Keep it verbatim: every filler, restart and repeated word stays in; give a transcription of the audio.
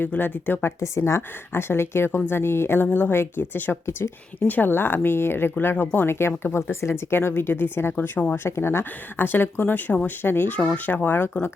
ভিডিওগুলো দিতেও পারতেছি না। আসলে কীরকম জানি এলোমেলো হয়ে গিয়েছে সব কিছু। ইনশাল্লাহ আমি রেগুলার হব। অনেকে আমাকে বলতেছিলেন যে কেন ভিডিও দিচ্ছি না, কোনো সমস্যা কিনা। না, আসলে কোনো সমস্যা নেই, সমস্যা হওয়ারও কোনো।